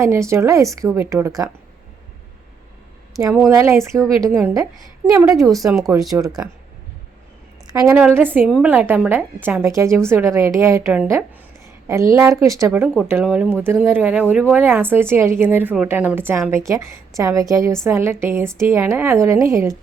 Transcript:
അതിനനുസരിച്ചുള്ള ice cube ഇട്ട് കൊടുക്കാം. ഞാൻ 3-4 ഐസ് ക്യൂബ് ഇടുന്നുണ്ട്. ഇനി നമ്മുടെ ജ്യൂസ് നമുക്ക് ഒഴിച്ചു കൊടുക്കാം. അങ്ങനെ വളരെ സിമ്പിളായിട്ട് നമ്മുടെ ചാമ്പയ്ക്ക ജ്യൂസ് ഇവിടെ റെഡി ആയിട്ടുണ്ട്. എല്ലാവർക്കും ഇഷ്ടപ്പെടും. കുട്ടികൾ മുതൽ മുതിർന്നവർ വരെ ഒരുപോലെ ആസ്വദിച്ച് കഴിക്കുന്ന ഒരു ഫ്രൂട്ടാണ് നമ്മുടെ ചാമ്പയ്ക്ക. ചാമ്പയ്ക്ക ജ്യൂസ് നല്ല ടേസ്റ്റിയാണ്, അതുപോലെ തന്നെ ഹെൽത്തി.